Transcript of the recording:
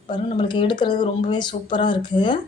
பாருங்கள், நம்மளுக்கு எடுக்கிறதுக்கு ரொம்பவே சூப்பராக இருக்குது.